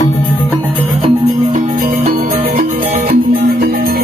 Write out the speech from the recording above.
(no speech)